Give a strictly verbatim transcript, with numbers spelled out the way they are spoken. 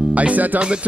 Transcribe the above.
I sat on the